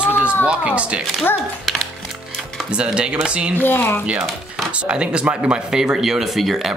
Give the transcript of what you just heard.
With his walking stick. Look. Is that a Dagobah scene? Yeah. Yeah. So I think this might be my favorite Yoda figure ever.